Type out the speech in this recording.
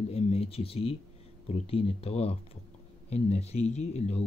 MHC بروتين التوافق النسيجي اللي هو.